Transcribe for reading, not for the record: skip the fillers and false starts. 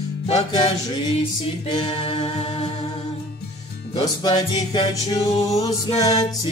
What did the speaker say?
Покажи себя. Господи, хочу узнать.